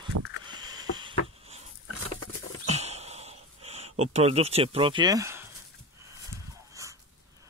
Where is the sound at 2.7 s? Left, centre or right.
Centre.